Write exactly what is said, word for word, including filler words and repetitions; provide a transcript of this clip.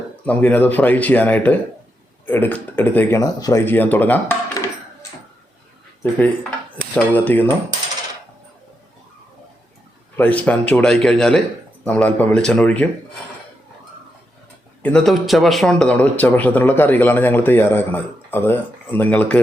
നമുക്കിനത് fry ചെയ്യാനായിട്ട് എടു എടുത്തേക്കാണ്. Fry ചെയ്യാൻ തുടങ്ങാം. ഇപ്പോൾ സ്റ്റവ് കത്തിക്കുന്നു. ഫ്രൈ പാൻ ചൂടായി കഴിഞ്ഞാൽ നമ്മൾ അല്പം വെളിച്ചെണ്ണ ഒഴിക്കും. ഇന്നത്തെ ഉച്ചഭക്ഷണമുണ്ട്. നമ്മുടെ ഉച്ചഭക്ഷണത്തിനുള്ള കറികളാണ് ഞങ്ങൾ തയ്യാറാക്കുന്നത്. അത് നിങ്ങൾക്ക്.